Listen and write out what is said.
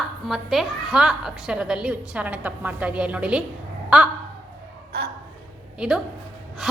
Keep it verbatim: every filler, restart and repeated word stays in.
ಮತ್ತೆ ಹ ಅಕ್ಷರದಲ್ಲಿ ಉಚ್ಚಾರಣೆ ತಪ್ಪು ಮಾಡ್ತಾ ಇದೆಯಾ? ಇಲ್ಲಿ ನೋಡಿಲಿ, ಅ, ಇದು.